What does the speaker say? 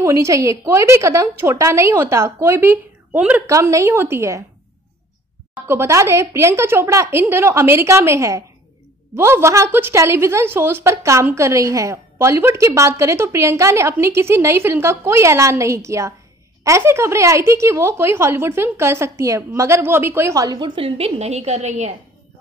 होनी चाहिए। कोई भी कदम छोटा नहीं होता, कोई भी उम्र कम नहीं होती है। आपको बता दें, प्रियंका चोपड़ा इन दिनों अमेरिका में है। वो वहां कुछ टेलीविजन शोज पर काम कर रही हैं। बॉलीवुड की बात करें तो प्रियंका ने अपनी किसी नई फिल्म का कोई ऐलान नहीं किया। ऐसी खबरें आई थी कि वो कोई हॉलीवुड फिल्म कर सकती हैं, मगर वो अभी कोई हॉलीवुड फिल्म भी नहीं कर रही हैं।